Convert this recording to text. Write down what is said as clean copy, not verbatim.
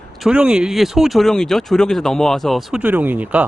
조룡이 이게 소조룡이죠. 조룡에서 넘어와서 소조룡이니까.